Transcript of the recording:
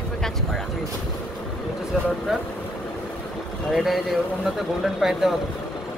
কাজ করা। জি, হচ্ছে সালোয়ারটা। আর এটা এই যে ওড়নাতে গোল্ডেন পাইপ দেওয়া থাকবে।